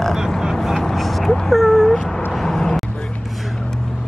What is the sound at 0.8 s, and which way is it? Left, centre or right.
Vehicle, centre.